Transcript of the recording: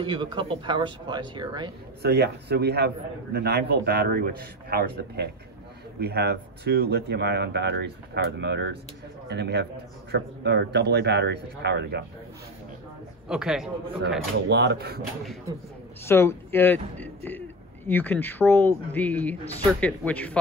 You have a couple power supplies here, right? So yeah, so we have the 9-volt battery, which powers the PIC. We have two lithium-ion batteries which power the motors, and then we have double A batteries which power the gun. Okay. So there's a lot of power. So you control the circuit which